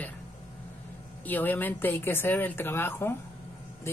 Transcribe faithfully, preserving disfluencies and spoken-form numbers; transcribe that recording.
Y obviamente hay que hacer el trabajo.